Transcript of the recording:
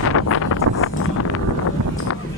(no speech)